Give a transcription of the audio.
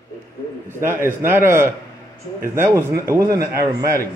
It wasn't an aromatic.